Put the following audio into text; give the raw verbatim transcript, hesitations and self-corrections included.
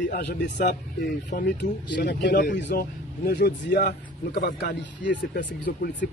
Ajan BSAP e fanmi tou, ki nan prizon, jounen jodi a, nou kapab kalifye se pèsekisyon politik.